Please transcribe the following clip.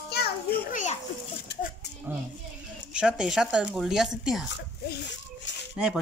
Sab tes sab taw nkaus liab xwb tiag. Nej puas